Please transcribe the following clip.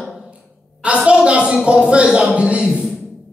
As long as you confess and believe.